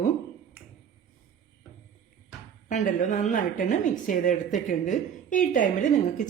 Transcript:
കണ്ടല്ലോ, നന്നായിട്ട് തന്നെ മിക്സ് ചെയ്തെടുത്തിട്ടുണ്ട്. ഈ ടൈമിൽ നിങ്ങൾക്ക്